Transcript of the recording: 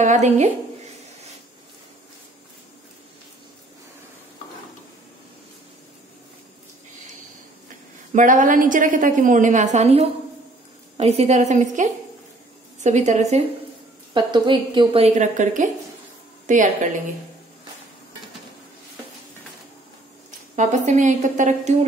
लगा देंगे। बड़ा वाला नीचे रखें ताकि मोड़ने में आसानी हो। और इसी तरह से हम इसके सभी तरह से पत्तों को एक के ऊपर एक रख करके तैयार कर लेंगे। वापस से मैं एक पत्ता रखती हूँ।